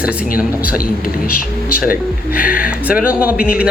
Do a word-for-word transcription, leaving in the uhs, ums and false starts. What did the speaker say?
Stressin niyo naman ako sa English. Check. So, meron ako mga binili na.